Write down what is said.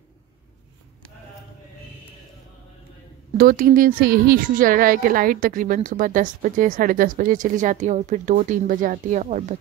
2-3 दिन से यही इशू चल रहा है कि लाइट तकरीबन सुबह 10 बजे 10:30 बजे चली जाती है और फिर 2-3 बजे आती है और।